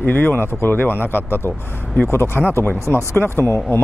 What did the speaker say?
いるようなところではなかったということかなと思います。少なくとも。